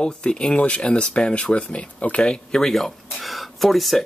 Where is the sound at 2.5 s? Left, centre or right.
Centre.